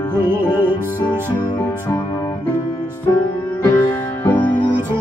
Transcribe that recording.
없으신 주 예수.